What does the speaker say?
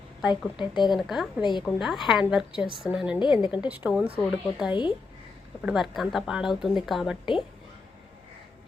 పై కుట్టు అయితే కనుక వేయకుండా హ్యాండ్ వర్క్ చేస్తున్నానండి, ఎందుకంటే స్టోన్స్ ఊడిపోతాయి, ఇప్పుడు వర్క్ అంతా పాడవుతుంది కాబట్టి.